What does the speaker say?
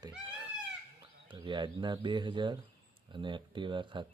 તો વ્યાજના 2000 અને એક્ટિવા ખાતે.